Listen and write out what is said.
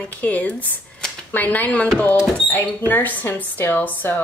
My kids. My 9-month-old, I nurse him still, so.